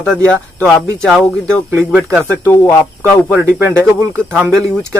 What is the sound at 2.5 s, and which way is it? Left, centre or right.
Speech, centre.